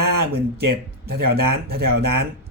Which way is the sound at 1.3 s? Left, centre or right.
Right.